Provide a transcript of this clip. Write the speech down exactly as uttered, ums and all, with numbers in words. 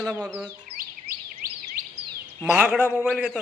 मागत. महागडा मोबाईल घेतात.